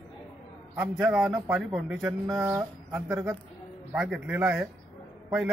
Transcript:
आमच्या गावानं पाणी फाउंडेशन अंतर्गत भाग घेतलेला आहे. पहिल्या.